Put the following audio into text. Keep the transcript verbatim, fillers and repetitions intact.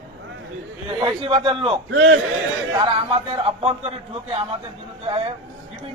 ফেসিবাদের লোক, তারা আমাদের অভ্যন্তরে ঢুকে আমাদের বিরুদ্ধে বিভিন্ন।